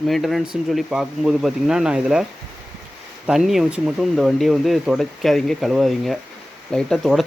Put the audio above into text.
மெயின்டெனன்ஸ்னு சொல்லி பார்க்கும்போது பார்த்திங்கன்னா, நான் இதில் தண்ணியை வச்சு மட்டும் இந்த வண்டியை வந்து துடைக்காதீங்க, கழுவாதீங்க. லைட்டாக.